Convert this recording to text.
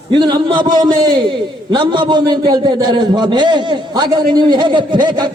ಇದು ನಮ್ಮ ಭೂಮಿ, ನಮ್ಮ ಭೂಮಿ ಅಂತ ಹೇಳ್ತಾ ಇದ್ದಾರೆ ಸ್ವಾಮಿ. ಹಾಗಾದ್ರೆ ನೀವು ಹೇಗೆ ಫೇಕ್?